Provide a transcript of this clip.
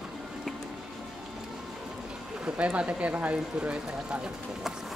Rupeaa vaan tekemään vähän ympyröitä ja taittelee.